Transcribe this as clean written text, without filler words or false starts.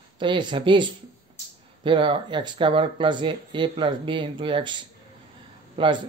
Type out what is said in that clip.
तो ये सभी फिर एक्स का वर्ग plus a plus b into x plus।